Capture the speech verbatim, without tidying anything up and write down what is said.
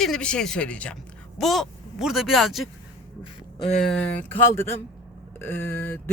Şimdi bir şey söyleyeceğim. Bu burada birazcık e, kaldırım e,